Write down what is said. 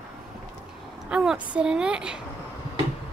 I won't sit in it.